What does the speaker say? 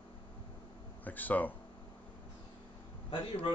Like so. How do you